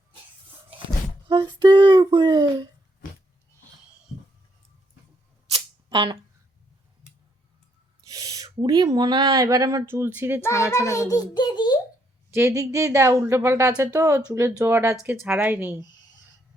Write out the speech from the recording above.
আস্তে করে। পানা উড়িয়ে মনা, এবার আমার চুল ছিঁড়ে ছানা ছানা করে। যেদিক দিয়ে দাও, উল্টো পাল্টা আছে তো, চুলের জট আজকে ছাড়াই নেই।